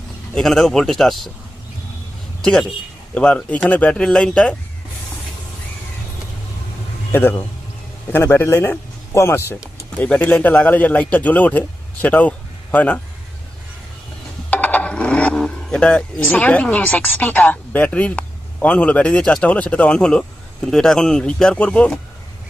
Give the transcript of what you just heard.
এখানে দেখো ভোল্টেজটা আসছে, ঠিক আছে। এবার এইখানে ব্যাটারির লাইনটায় এ দেখো, এখানে ব্যাটারি লাইনে কম আসছে। এই ব্যাটারি লাইনটা লাগালে যে লাইটটা জ্বলে ওঠে সেটাও হয় না। এটা Xiaomi Music Speaker. ব্যাটারির অন হলো, ব্যাটারি দিয়ে চার্জটা হলো, সেটাতে অন হলো, কিন্তু এটা এখন রিপেয়ার করব।